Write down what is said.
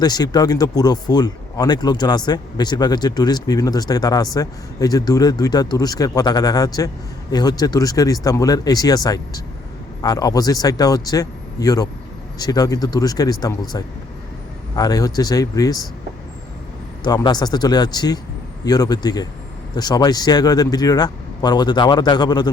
শিপটাও কিন্তু পুরো ফুল, অনেক লোকজন আছে, বেশিরভাগ হচ্ছে ট্যুরিস্ট, বিভিন্ন দেশ থেকে তারা আছে। এই যে দূরে দুইটা তুরস্কের পতাকা দেখা যাচ্ছে, এ হচ্ছে তুরস্কের ইস্তাম্বুলের এশিয়া সাইড, আর অপোজিট সাইডটা হচ্ছে ইউরোপ, সেটাও কিন্তু তুরস্কের ইস্তাম্বুল সাইড। আর এই হচ্ছে সেই ব্রিজ। তো আমরা আস্তে আস্তে চলে যাচ্ছি ইউরোপের দিকে। তো সবাই শেয়ার করে দেন ভিডিওটা, পরবর্তীতে আবারও দেখা হবে নতুন।